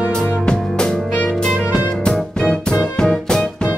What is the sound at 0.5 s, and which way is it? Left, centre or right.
Music, centre.